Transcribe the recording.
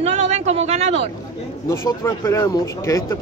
No lo ven como ganador. Nosotros esperamos que este